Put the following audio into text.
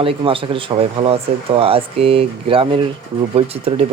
আলাইকুম, আশা করি সবাই ভালো আছেন। তো আজকে গ্রামের রূপ বৈচিত্র্যটি।